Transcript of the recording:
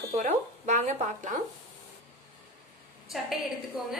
போகிறோம். வாங்க பார்க்கலாம். சட்டை எடுத்துக்கோங்க.